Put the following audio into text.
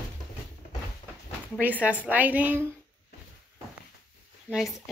Recessed lighting. Nice.